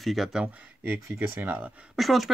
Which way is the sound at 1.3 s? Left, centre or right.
Right.